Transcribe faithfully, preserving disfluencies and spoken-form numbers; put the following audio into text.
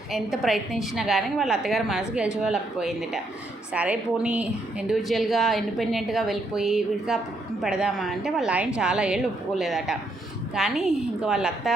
ఎంత ప్రయత్నించినా కానీ వాళ్ళ అత్తగారి మనసు గెలుచుకోలేకపోయిందిట. సరే పోనీ ఇండివిజువల్గా ఇండిపెండెంట్గా వెళ్ళిపోయి విడిగా పెడదామా అంటే వాళ్ళ ఆయన చాలా ఏళ్ళు ఒప్పుకోలేదట. కానీ ఇంకా వాళ్ళ అత్త.